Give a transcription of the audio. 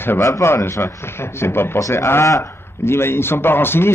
Ça va pas, n'est-ce pas? C'est pas pensé. Ah, il dit, mais ils ne sont pas renseignés.